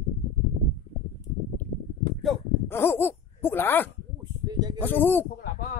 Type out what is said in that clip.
Go. Ah, hook, hook. Hook lah. Masuk hook. Hook lah apa?